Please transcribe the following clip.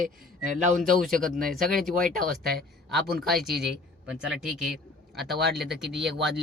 काय लावून जाऊ शकत नाही. सगळ्याची वाईट अवस्था आहे. आपण काय चीज आहे. पण चला ठीक आहे. आता वाजले तर किती, 1 वाजले.